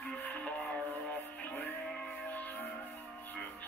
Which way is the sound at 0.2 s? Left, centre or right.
Left.